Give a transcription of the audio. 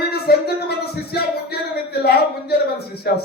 ಸಂಜೆಗೆ ಬಂದ ಶಿಷ್ಯ ಮುಂಜಾನೆ ನಿಂತಿಲ್ಲ, ಮುಂಜಾನೆ ಬಂದ ಶಿಷ್ಯ.